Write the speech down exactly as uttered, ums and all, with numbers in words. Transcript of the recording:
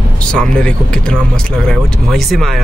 सामने देखो कितना मस्त लग रहा है वो, वहीं से मैं आया।